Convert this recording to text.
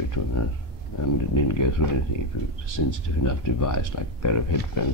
On that, and it didn't go through anything if it was a sensitive enough device, like a pair of headphones.